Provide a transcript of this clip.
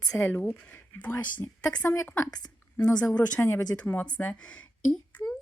Celu właśnie, tak samo jak Max. No zauroczenie będzie tu mocne i